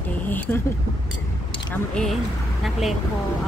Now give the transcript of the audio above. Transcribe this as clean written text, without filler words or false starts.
เอง ทำเอง นักเลงพอ